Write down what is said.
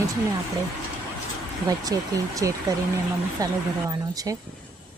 છે ને આપણે વચ્ચેથી ચેક કરીને એમાં મસાલો ભરવાનો છે.